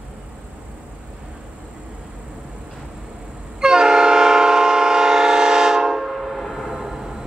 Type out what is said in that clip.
(no speech)